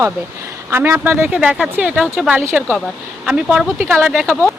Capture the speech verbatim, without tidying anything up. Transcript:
হবে। আমি আপনাদেরকে দেখাচ্ছি, এটা হচ্ছে বালিশের কভার। আমি পরবর্তী কালার দেখাবো।